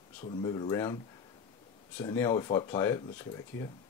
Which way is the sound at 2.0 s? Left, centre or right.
Centre.